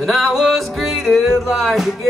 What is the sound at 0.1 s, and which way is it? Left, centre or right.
Music, centre.